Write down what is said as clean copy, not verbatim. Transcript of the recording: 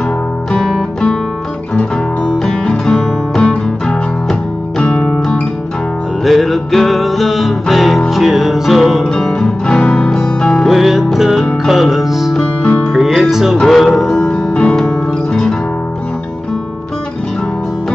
A little girl of 8 years old, with her colors, creates a world.